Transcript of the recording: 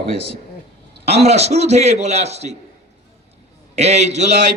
হয়েছে। আমরা শুরু থেকেই বলে আসছি, এই জুলাই।